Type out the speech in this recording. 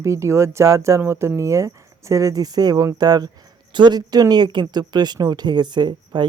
Video যার যার মতো নিয়ে ছেড়ে দিছে এবং তার চরিত্র নিয়ে কিন্তু প্রশ্ন উঠে গেছে ভাই।